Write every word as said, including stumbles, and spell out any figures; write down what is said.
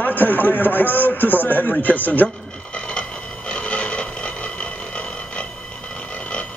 Take advice from Henry Kissinger.